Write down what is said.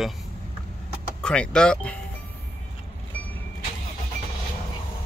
Cranked up.